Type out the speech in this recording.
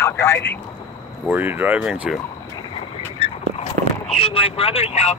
Driving. Where are you driving to? To my brother's house.